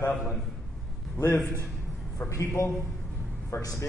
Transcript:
Evelyn lived for people, for experience.